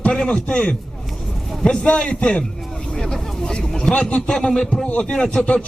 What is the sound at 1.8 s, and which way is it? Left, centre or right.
Speech, left.